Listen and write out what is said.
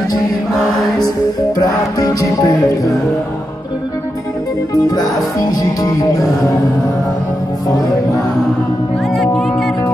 Demais pra pedir perdão, pra fingir que não foi mal. Olha aqui, querido.